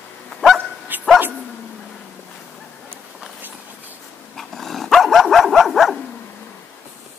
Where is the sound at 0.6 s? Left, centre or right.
Right.